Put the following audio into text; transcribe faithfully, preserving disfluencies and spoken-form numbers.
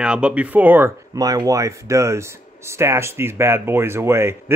Now, but before my wife does stash these bad boys away,